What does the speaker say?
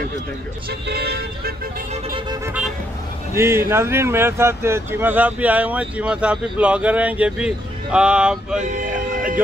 Thank you, thank you. जी नाज़रीन, मेरे साथ चीमा साहब भी आए हुए हैं। चीमा साहब भी ब्लॉगर हैं, ये भी जो।